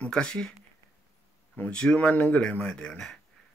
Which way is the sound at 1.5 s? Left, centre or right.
Left.